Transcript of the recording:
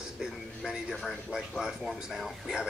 In many different like platforms now. We have